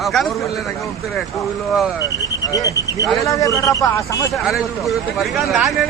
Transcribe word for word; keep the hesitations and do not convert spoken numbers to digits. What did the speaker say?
Four wheeler ಹಂಗೆ ಹೋಗ್ತಾರೆ, two wheeler. ಹೇಳೋದೇ ಬೇಡ್ರಪ್ಪ, ಆ ಸಮಸ್ಯೆ. ಕಾಲೇಜ್ ಹುಡುಗರು. ಈಗ ನಾನು.